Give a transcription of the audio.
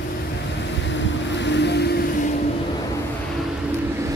(no speech)